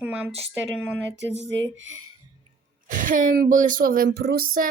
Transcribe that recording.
Mam cztery monety z Bolesławem Prusem.